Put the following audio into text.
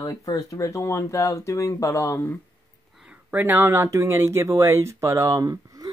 Like first original ones that I was doing, but right now I'm not doing any giveaways, but.